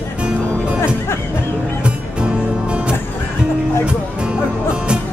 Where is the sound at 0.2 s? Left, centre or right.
Right.